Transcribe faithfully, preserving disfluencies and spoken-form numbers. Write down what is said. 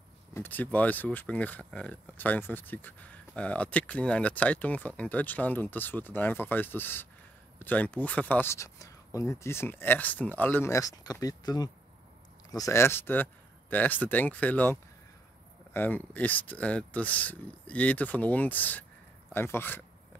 Im Prinzip war es ursprünglich äh, zweiundfünfzig äh, Artikel in einer Zeitung von, in Deutschland und das wurde dann einfach, weil es das zu einem Buch verfasst. Und in diesem ersten, allerersten Kapitel, das erste, der erste Denkfehler ähm, ist, äh, dass jeder von uns einfach